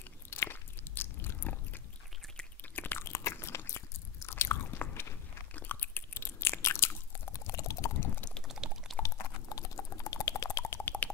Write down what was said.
(no speech)